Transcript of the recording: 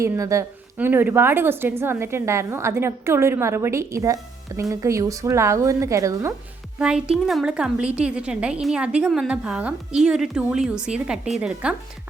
ചെയ്യുന്നത്? അങ്ങനെ ഒരുപാട് ക്വസ്റ്റ്യൻസ് വന്നിട്ടുണ്ടായിരുന്നു. അതിനൊക്കെ ഉള്ളൊരു മറുപടി ഇത് നിങ്ങൾക്ക് യൂസ്ഫുൾ ആകുമെന്ന് കരുതുന്നു. റൈറ്റിംഗ് നമ്മൾ കംപ്ലീറ്റ് ചെയ്തിട്ടുണ്ട്. ഇനി അധികം വന്ന ഭാഗം ഈ ഒരു ടൂൾ യൂസ് ചെയ്ത് കട്ട് ചെയ്തെടുക്കാം.